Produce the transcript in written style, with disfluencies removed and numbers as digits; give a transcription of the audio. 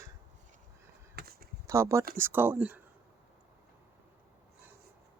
Ta bort skalen.